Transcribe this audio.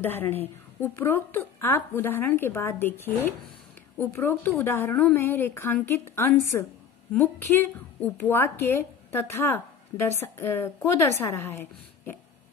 उदाहरण है। उपरोक्त आप उदाहरण के बाद देखिए, उपरोक्त उदाहरणों में रेखांकित अंश मुख्य उपवाक्य तथा को दर्शा रहा है।